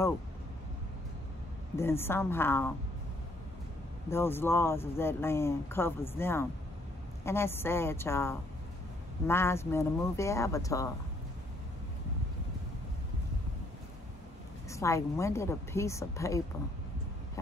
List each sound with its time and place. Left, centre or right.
1.8 s speech: centre
4.1 s speech: centre
14.7 s speech: centre